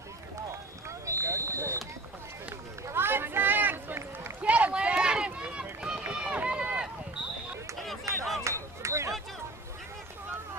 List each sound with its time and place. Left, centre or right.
0.5 s run: right
2.9 s run: right
4.4 s run: centre
8.1 s chop: right
8.8 s a sound: right